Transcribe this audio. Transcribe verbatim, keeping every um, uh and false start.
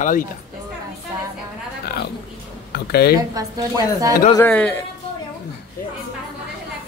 Saladita. Ah, ok. El pastor y asada. Entonces.